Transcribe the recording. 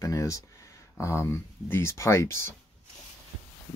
Is these pipes.